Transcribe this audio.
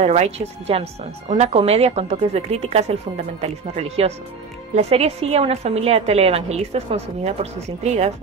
The Righteous Gemstones, una comedia con toques de crítica hacia el fundamentalismo religioso. La serie sigue a una familia de teleevangelistas consumida por sus intrigas.